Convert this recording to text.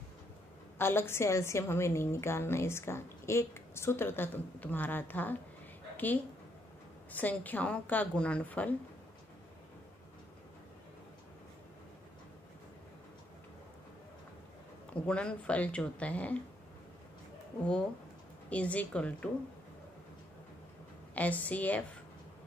अलग से एलसीएम हमें नहीं निकालना इसका। एक सूत्र था तुम्हारा था कि संख्याओं का गुणनफल जो होता है वो is equal to HCF।